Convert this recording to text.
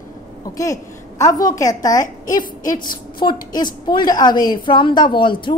Okay, अब वो कहता है if its foot is pulled away from the wall through